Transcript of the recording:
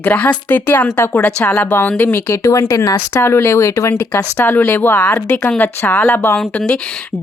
గ్రహస్థితి అంతా కూడా చాలా బాగుంది. మీకు ఎటువంటి నష్టాలు లేవు, ఎటువంటి కష్టాలు లేవు. ఆర్థికంగా చాలా బాగుంటుంది.